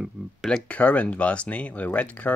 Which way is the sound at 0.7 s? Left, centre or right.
Left.